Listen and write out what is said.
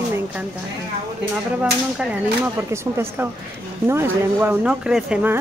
Me encanta. Que no ha probado nunca, le animo porque es un pescado, no es lenguao, no crece más.